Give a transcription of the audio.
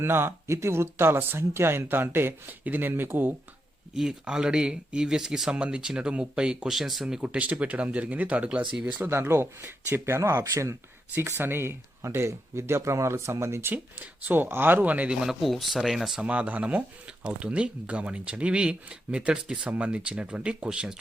ఉన్న ఇతివృత్తాల సంఖ్య ఎంత అంటే, ఇది నేను మీకు ఈ ఆల్రెడీ ఈవీఎస్కి సంబంధించినట్టు 30 క్వశ్చన్స్ మీకు టెస్ట్ పెట్టడం జరిగింది థర్డ్ క్లాస్ ఈవీఎస్లో. దానిలో చెప్పాను ఆప్షన్ 6 అని, అంటే విద్యా ప్రమాణాలకు సంబంధించి. సో 6 అనేది మనకు సరైన సమాధానము అవుతుంది, గమనించండి. ఇవి మెథడ్స్కి సంబంధించినటువంటి క్వశ్చన్స్.